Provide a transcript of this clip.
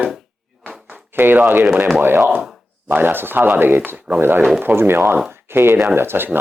K 더하기 1분의 뭐예요? 마이너스 4가 되겠지. 그럼 얘들아, 이거 풀어주면 K에 대한 몇 차식